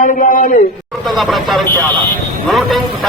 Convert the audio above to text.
రావాలి. ప్రచారం చేయాలి. ఓటింగ్.